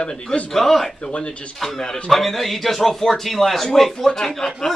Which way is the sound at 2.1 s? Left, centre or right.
Centre.